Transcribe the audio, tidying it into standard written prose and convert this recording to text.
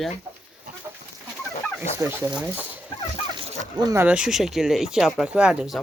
İsveçlerimiz. Bunlara şu şekilde iki yaprak verdiğim zaman.